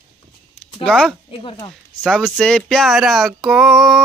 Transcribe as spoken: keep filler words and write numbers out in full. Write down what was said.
गाओ। एक बार गाओ। सबसे प्यारा कौन।